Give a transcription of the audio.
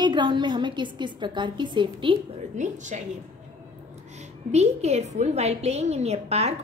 Ground में हमें किस किस प्रकार की सेफ्टी बरतनी चाहिए। Be careful while playing in a park.